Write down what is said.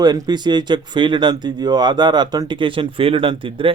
NPCI check failed ಅಂತಿದೆಯೋ, Aadhaar authentication failed ಅಂತಿದ್ರೆ.